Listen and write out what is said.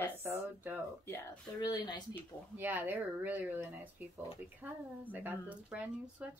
Was so dope. Yeah, they're really nice people. Yeah, they were really, really nice people because I got those brand new sweats.